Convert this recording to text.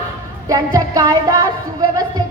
त्यांच्या कायदा सुव्यवस्थेच्या.